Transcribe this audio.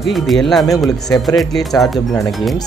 இது எல்லாமே உங்களுக்கு செப்பரேட்லி சார்ஜபிளான கேம்ஸ்.